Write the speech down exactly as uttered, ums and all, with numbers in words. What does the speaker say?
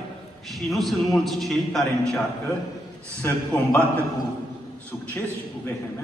Și nu sunt mulți cei care încearcă să combată cu succes și cu vehemență.